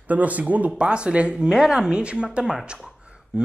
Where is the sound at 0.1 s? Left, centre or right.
Right.